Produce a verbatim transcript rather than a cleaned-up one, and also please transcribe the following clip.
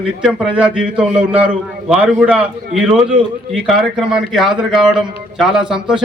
నిత్యం ప్రజా జీవితంలో ఉన్నారు. వారు కూడా ఈ రోజు ఈ కార్యక్రమానికి హాజరు కావడం చాలా సంతోష.